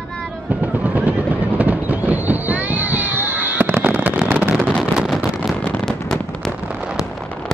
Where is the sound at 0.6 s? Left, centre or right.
Right.